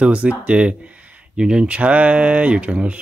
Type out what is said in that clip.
tug xwb ces yus ntshai ntshai yus tseem